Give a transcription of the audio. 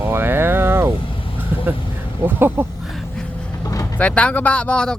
อแล้ว โอ้โหใส่ตามกระบะบอเท่า